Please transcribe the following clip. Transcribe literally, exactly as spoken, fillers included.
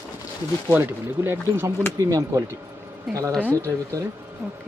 খুবই কোয়ালিটিফুল এগুলো, একদম সম্পূর্ণ premium quality. Colour আছে এটার ভিতরে। ওকে।